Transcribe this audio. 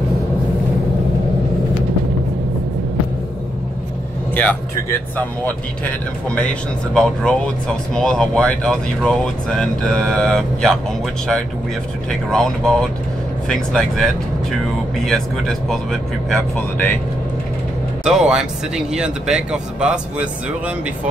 Yeah, to get some more detailed information about roads, how small, how wide are the roads, and yeah, on which side do we have to take a roundabout, things like that, to be as good as possible prepared for the day. So I'm sitting here in the back of the bus with Sören before.